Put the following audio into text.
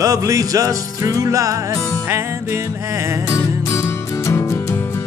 Love leads us through life hand in hand.